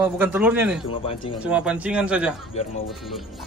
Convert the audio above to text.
Bukan telurnya nih. Cuma pancingan. Cuma pancingan saja. Biar mau telur.